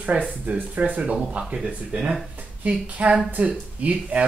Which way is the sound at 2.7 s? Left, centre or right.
Right.